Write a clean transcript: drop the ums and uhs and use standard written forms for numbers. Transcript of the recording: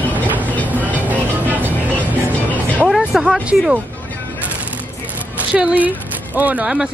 Oh, that's the hot Cheeto. Chili. Oh no, I must